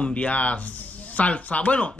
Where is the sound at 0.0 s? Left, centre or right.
Left.